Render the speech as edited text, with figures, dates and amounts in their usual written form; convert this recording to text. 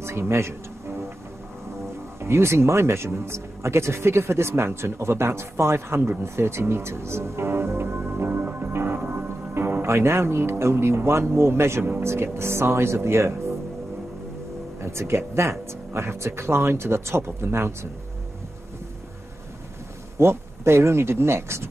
He measured. Using my measurements, I get a figure for this mountain of about 530 meters. I now need only one more measurement to get the size of the Earth. And to get that, I have to climb to the top of the mountain. What Beiruni did next